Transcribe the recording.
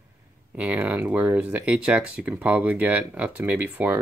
And whereas the HX, you can probably get up to maybe 4